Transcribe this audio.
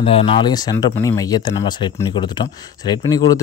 அந்த நாளையும் சென்டர் பண்ணி மையத்தை நம்ம செலக்ட் பண்ணி கொடுத்துட்டோம். செலக்ட் பண்ணி கொடுத்து.